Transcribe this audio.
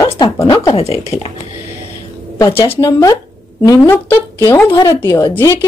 ସ୍ଥାପନ କରାଯାଇଥିଲା। 50 ନମ୍ବର, ନିମ୍ନୋକ୍ତ କେଉଁ ଭାରତୀୟ ଯିଏକି